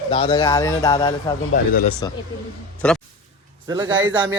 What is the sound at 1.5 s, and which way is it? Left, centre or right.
Speech, left.